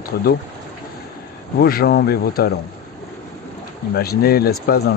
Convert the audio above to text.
Votre dos, vos jambes et vos talons. Imaginez l'espace dans